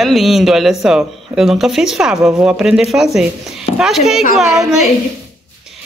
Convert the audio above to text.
É lindo, olha só. Eu nunca fiz fava, vou aprender a fazer. Eu acho que é igual, né?